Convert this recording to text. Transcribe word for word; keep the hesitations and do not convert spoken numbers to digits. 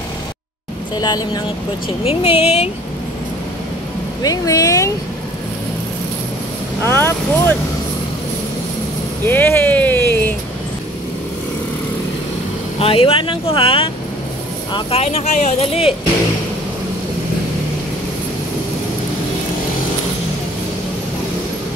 Sa ilalim ng kotse. Ming Ming! Ming Ming! Ah, food! Yay! Ah, iwanan ko ha. Ah, kain na kayo. Dali!